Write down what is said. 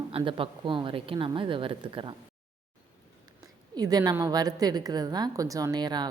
அந்த பக்குவம் வரைக்கும் நம்ம இதை வறுத்துக்கிறோம். இதை நம்ம வறுத்து எடுக்கிறது தான் கொஞ்சம் நேரம்.